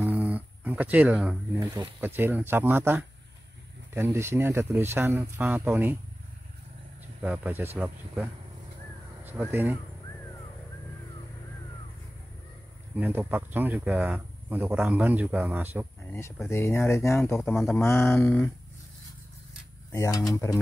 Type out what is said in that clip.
Kecil, ini untuk kecil cap mata. Dan di sini ada tulisan Fatoni, juga baja selap juga seperti ini. Ini untuk pakcong juga, untuk ramban juga masuk. Nah, ini seperti ini aritnya untuk teman-teman yang berminat.